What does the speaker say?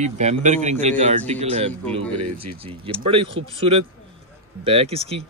बैम्बर crinkle का article है, blue grey जी जी। ये बड़े खूबसूरत बैक इसकी।